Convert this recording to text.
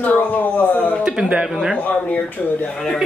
Throw a little dip and dab in there. Harmony or two down there.